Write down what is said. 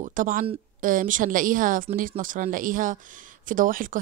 طبعا مش هنلاقيها في مدينة نصر، هنلاقيها في ضواحي القاهرة.